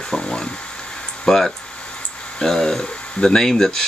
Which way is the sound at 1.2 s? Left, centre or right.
Centre.